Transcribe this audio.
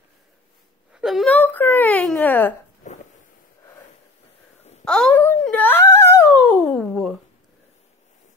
The milk ring! Oh no!